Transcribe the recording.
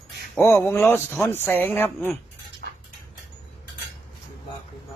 โอ้วงล้อสะท้อนแสงนะครับ